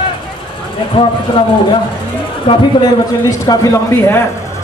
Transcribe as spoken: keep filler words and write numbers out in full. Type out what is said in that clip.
देखो आप कितना वो हो गया, काफी प्लेयर बचे, लिस्ट काफी लंबी है।